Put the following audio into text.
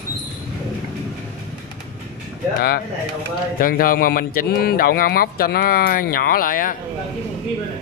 Đó. Thường thường mà mình chỉnh độ ngao móc cho nó nhỏ lại á.